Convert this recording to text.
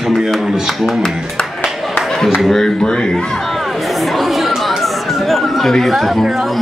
Coming out on a school night. Those are very brave. Gotta get the homeroom.